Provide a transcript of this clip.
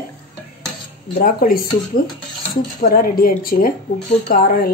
Broccoli soup சூப்பராக ready ஆயிடுச்சுங்க. உப்பு காரம்.